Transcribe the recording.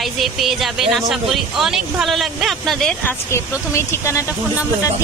প্রাইজে পেয়ে যাবেন। আশা করি অনেক ভালো লাগবে আপনাদের। আজকে প্রথমেই ঠিকানাটা, ফোন নাম্বারটা।